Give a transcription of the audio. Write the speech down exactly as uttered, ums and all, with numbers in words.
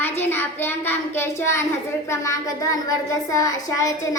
माझे नाव प्रियंका मुकेश चव्हाण, हजर क्रमांक दोन, वर्ग सहा, शाळेचे.